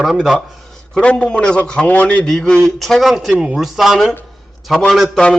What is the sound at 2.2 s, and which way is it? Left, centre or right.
A man's voice, centre.